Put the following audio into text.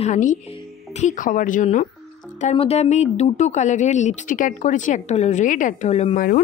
হানি thick হওয়ার জন্য। তার মধ্যে আমি দুটো কালারের লিপস্টিক অ্যাড করেছি, একটা হলো রেড, একটা হলো মারুন।